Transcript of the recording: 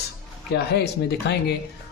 क्या है इसमें दिखाएंगे।